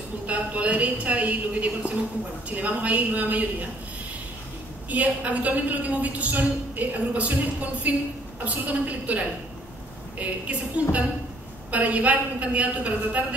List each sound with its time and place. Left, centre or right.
0.3 s a woman's voice: right
4.8 s a woman's voice: right